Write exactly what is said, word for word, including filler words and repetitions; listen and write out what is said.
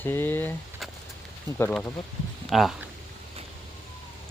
છે શું કરવા ખબર? હા.